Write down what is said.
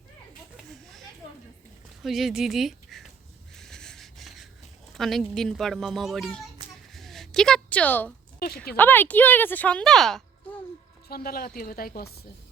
ওই যে দিদি, অনেক দিন পর মামা বাড়ি। কি খাচ্ছ? ও ভাই, কি হয়ে গেছে? সন্ধ্যা? সন্ধ্যা লাগাতে হবে তাই করছে।